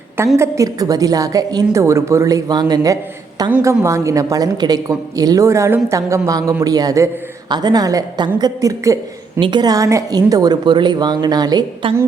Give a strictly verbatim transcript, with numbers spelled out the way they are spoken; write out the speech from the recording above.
தங்கத்திற்கு பதிலாக இந்த ஒரு பொருளை வாங்குங்க, தங்கம் வாங்கின பலன் கிடைக்கும். எல்லோராலும் தங்கம் வாங்க முடியாது. அதனால் தங்கத்திற்கு நிகரான இந்த ஒரு பொருளை வாங்கினாலே தங்க.